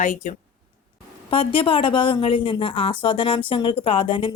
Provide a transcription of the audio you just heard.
സഹായിക്കും. പദ്യപാഠഭാഗങ്ങളിൽ നിന്ന് ആസ്വാദനാംശങ്ങൾക്ക് പ്രാധാന്യം.